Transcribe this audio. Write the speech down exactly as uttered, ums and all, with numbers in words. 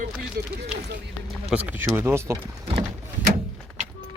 Безключовий доступ.